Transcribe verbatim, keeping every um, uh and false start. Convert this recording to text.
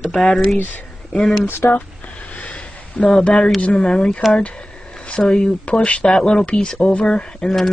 The batteries in and stuff. The batteries in the memory card. So you push that little piece over, and then